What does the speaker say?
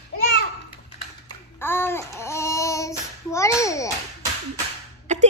What is it? Ate.